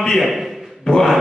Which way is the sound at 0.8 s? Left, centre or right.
Centre.